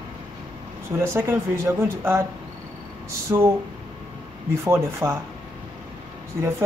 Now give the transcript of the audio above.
So the second phrase, you are going to add so before the fa. So the